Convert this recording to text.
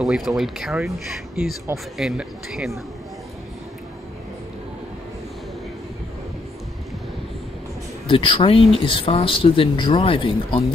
Believe the lead carriage is off N10. The train is faster than driving on